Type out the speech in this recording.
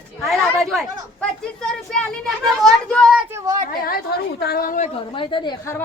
આય આ બાજુ આય. 2500 રૂપિયા આલીને એમને વોટ જોવે છે, વોટ. આય, આય, થોડું ઉતારવાનું હોય ઘરમાં તો દેખાડવા.